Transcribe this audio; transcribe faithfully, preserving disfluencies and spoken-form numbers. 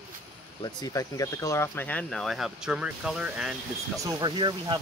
Let's see if I can get the color off my hand now. I have a turmeric color and this color. So over here we have